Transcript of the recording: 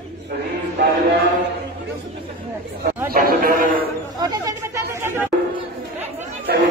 अजीज तालिबान सबसे पहले।